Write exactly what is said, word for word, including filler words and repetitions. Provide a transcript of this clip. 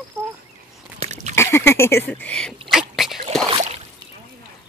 Ay.